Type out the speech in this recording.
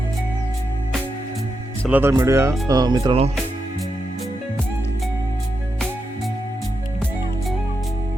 चला तर मिळूया मित्रांनो.